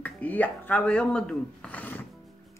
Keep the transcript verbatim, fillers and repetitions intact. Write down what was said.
Ja, gaan we helemaal doen.